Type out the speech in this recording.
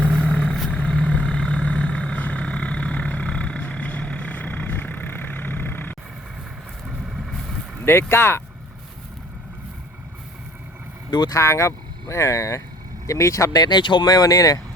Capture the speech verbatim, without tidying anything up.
เดก้า ดูทางครับแหมจะมีช็อตเด็ดให้ชมไหมวันนี้เนี่ย